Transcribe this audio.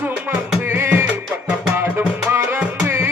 சுமந்து பட்ட பாடும் மறந்து.